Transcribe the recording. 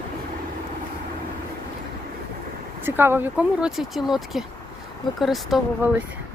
Цікаво, в якому році ті лодки використовувались.